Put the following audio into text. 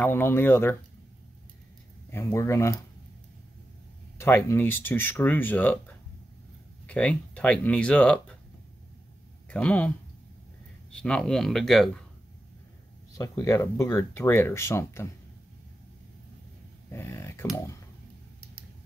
Allen on the other. And we're gonna tighten these two screws up. Okay, tighten these up. Come on. It's not wanting to go. It's like we got a boogered thread or something. Yeah, come on.